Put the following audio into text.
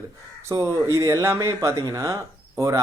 so இது எல்லாமே பார்த்தீங்கன்னா ஒரு